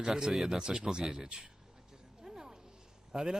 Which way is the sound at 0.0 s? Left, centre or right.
Centre.